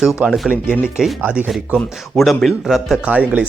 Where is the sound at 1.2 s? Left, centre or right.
Right.